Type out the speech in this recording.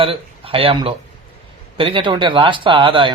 హయాంలో పెరిగినటువంటి రాష్ట్ర ఆదాయం.